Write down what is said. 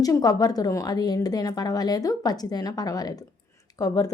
కొంచెం కొబ్బరి తురుము, అది ఎండుదైనా పర్వాలేదు పచ్చిదైనా పర్వాలేదు, కొబ్బరి.